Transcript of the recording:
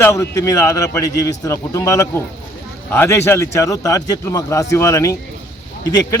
వృత్తి మీద ఆధారపడి జీవిస్తున్న కుటుంబాలకు ఆదేశాలు ఇచ్చారు, తాటి చెట్లు మాకు రాసివ్వాలని. ఇది ఎక్కడి